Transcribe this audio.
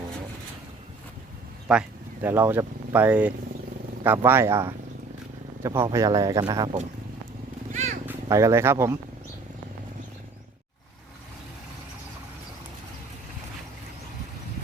ไป เดี๋ยวเราจะไป กราบไหว้ เจ้าพ่อพญาแลกันนะครับผม ไปกันเลยครับผม